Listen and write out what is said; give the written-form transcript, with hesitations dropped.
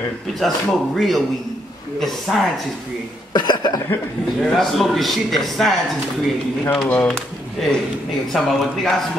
Bitch, I smoke real weed that scientists created. I smoke the shit that scientists created, nigga. Hello. Yeah, nigga talking about what nigga I smoke.